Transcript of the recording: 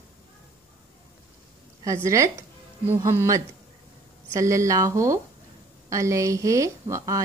हज़रत मुहम्मद सल्लल्लाहु अलैहि।